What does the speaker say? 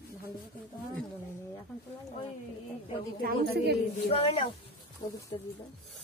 ধান দেবো কিন্তু আমার মনে নেই এখন। প্রদীপটা দিয়ে দাও।